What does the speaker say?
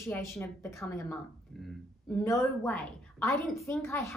Of becoming a mum. No way. I didn't think I